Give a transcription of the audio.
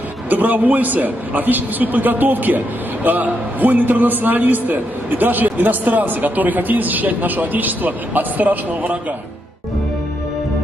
Добровольцы, отличники физкультподготовки, воины-интернационалисты и даже иностранцы, которые хотели защищать наше Отечество от страшного врага.